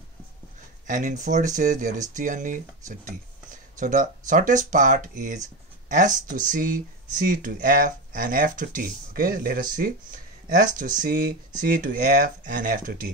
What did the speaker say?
And in fourth stage there is T only, so T. So the shortest part is S to C, C to F, and F to T. Okay, let us see. S to C, C to F, and F to T.